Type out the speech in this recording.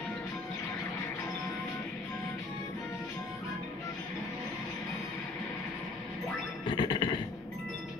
(no speech)